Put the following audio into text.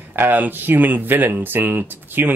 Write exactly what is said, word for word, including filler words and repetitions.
um, human villains and human